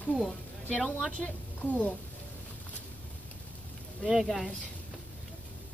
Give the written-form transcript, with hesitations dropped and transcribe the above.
Cool. If they don't watch it, cool. Yeah, guys.